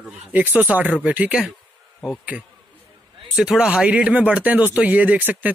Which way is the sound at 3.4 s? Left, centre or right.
Centre.